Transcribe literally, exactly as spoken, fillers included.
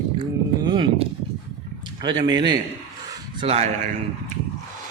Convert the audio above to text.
อืม ก็จะมีนี่ สลาย